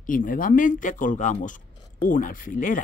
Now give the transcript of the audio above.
Y nuevamente colgamos un alfiler.